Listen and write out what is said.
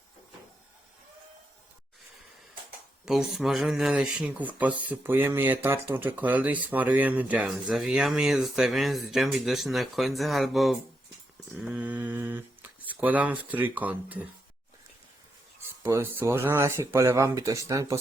Po usmażeniu naleśników podsypujemy je tartą czekolady i smarujemy dżemem. Zawijamy je, zostawiając dżem widoczny na końcach, albo składamy w trójkąty. Złożony naleśnik polewamy bitą śmietaną.